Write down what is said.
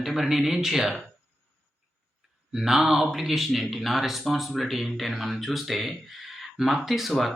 అంటే మరి నేనేం చేయాలి? నా ఆబ్లిగేషన్ ఏంటి? నా రెస్పాన్సిబిలిటీ ఏంటి అని మనం చూస్తే మత్తయి సువార్త.